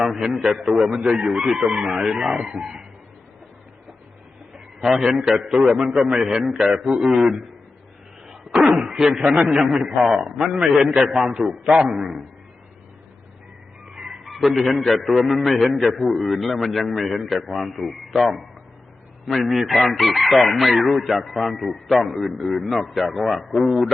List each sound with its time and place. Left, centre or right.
0.4 s chicken: centre
0.9 s speech: centre
4.8 s chicken: centre
5.4 s speech: centre
7.1 s chicken: centre
8.3 s a sound: centre
8.8 s speech: centre
9.6 s chicken: centre
10.2 s speech: centre
11.4 s chicken: centre
13.9 s fowl: centre
14.3 s speech: centre
14.8 s chicken: centre